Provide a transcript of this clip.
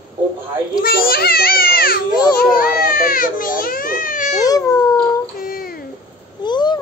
ओ भाई ये क्या बंदा है भाई, ये अब डरा रहा है, बंद करो यार इसको।